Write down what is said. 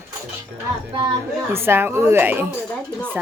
พี่สาวเอื้อย